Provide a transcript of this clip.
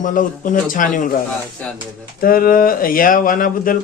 मला उत्पन्न छान येऊन राहिलं. हा, छान येतं. तर या वाणाबद्दल.